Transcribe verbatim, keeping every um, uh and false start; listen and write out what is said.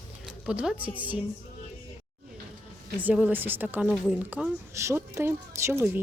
По двадцять сім. З'явилася ось така новинка. Шорти чоловічі.